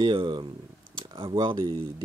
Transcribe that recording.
avoir des